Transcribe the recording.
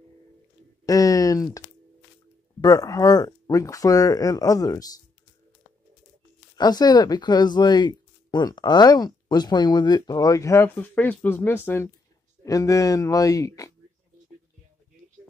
and Bret Hart, Ric Flair, and others. I say that because, like, when I was playing with it, like, half the face was missing, and then, like,